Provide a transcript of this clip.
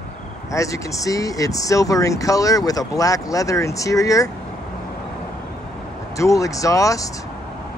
As you can see, it's silver in color with a black leather interior, dual exhaust.